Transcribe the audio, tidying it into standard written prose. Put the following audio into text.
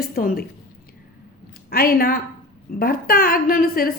అయినా భర్త ఆజ్ఞను శిరస.